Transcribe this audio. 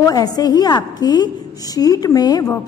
तो ऐसे ही आपकी शीट में।